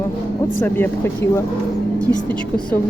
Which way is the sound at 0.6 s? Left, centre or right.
Centre.